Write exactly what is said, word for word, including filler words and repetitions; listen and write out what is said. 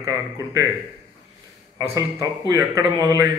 అనుకుంటే అసలు తప్పు ఎక్కడ మొదలైంది?